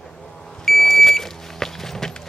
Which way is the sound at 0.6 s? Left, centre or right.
Centre.